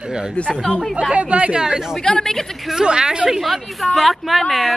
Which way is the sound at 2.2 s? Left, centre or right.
Centre.